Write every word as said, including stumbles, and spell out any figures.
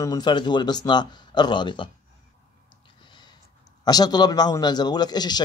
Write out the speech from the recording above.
المنفرد هو اللي بيصنع الرابطة. عشان طلاب اللي معهم الملزمه بقول لك إيش الشكل.